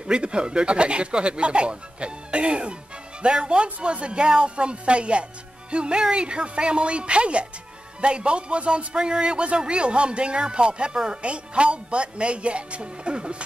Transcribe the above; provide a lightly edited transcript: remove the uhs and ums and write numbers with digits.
Read the poem. Okay, just go ahead and read the poem. Okay. There once was a gal from Fayette who married her family Payette. They both was on Springer. It was a real humdinger. Paul Pepper ain't called but Mayette.